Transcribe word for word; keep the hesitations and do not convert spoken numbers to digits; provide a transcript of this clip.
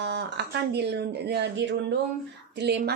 Akan dirundung dilema.